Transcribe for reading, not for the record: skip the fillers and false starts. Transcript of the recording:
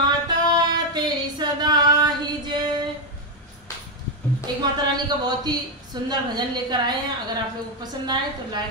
माता तेरी सदा ही जय। एक माता रानी का बहुत ही सुंदर भजन लेकर आए हैं। अगर आप लोगों को पसंद आए तो लाइक।